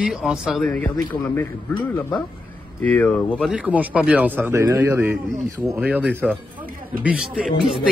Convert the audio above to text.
En Sardaigne, regardez comme la mer est bleue là-bas. Et on va pas dire qu'on mange pas bien en Sardaigne, hein. Regardez, regardez ça. Le beefsteak.